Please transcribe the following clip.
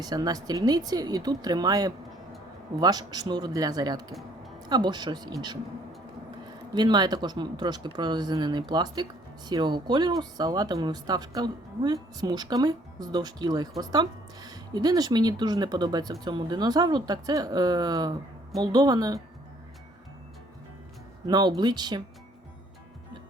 На стільниці і тут тримає ваш шнур для зарядки або щось інше. Він має також трошки прорезинений пластик сірого кольору з салатовими вставками, смужками вздовж тіла і хвоста. Єдине, що мені дуже не подобається в цьому динозавру, так це молдоване на обличчі.